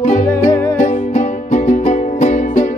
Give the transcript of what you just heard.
Puedes.